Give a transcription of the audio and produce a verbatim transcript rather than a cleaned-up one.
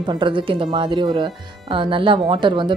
பண்ணுறதுக்கு இந்த மாதிரி ஒரு நல்லா வாட்டர் வந்து.